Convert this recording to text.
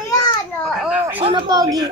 Sino pogi?